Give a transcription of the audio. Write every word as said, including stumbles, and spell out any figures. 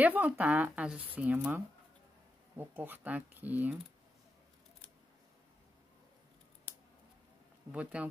Levantar a de cima, vou cortar aqui, vou tentar.